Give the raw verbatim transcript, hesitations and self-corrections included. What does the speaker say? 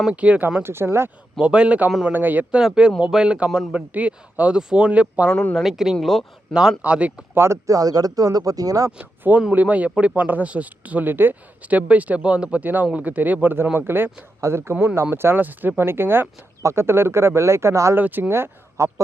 கீழே கமெண்ட் செக்ஷனில் மொபைல்னு கமெண்ட் பண்ணுங்கள். எத்தனை பேர் மொபைல்னு கமெண்ட் பண்ணிட்டு, அதாவது ஃபோன்லேயே பண்ணணும்னு நினைக்கிறீங்களோ, நான் அதை படுத்து அதுக்கடுத்து வந்து பார்த்திங்கன்னா ஃபோன் மூலிமா எப்படி பண்ணுறதுன்னு சொல்லிவிட்டு ஸ்டெப் பை ஸ்டெப்பாக வந்து பார்த்திங்கன்னா உங்களுக்கு தெரியப்படுத்துகிற மக்களே. அதற்கு முன் நம்ம சேனலை சப்ஸ்கிரைப் பண்ணிக்கோங்க, பக்கத்தில் இருக்கிற பெல் ஐக்கான் ஆலில் வச்சுங்க. அப்போ.